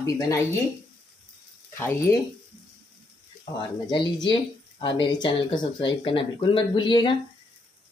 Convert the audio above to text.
भी बनाइए, खाइए और मज़ा लीजिए। और मेरे चैनल को सब्सक्राइब करना बिल्कुल मत भूलिएगा।